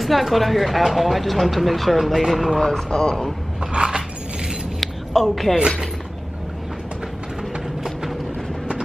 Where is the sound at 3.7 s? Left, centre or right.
Right.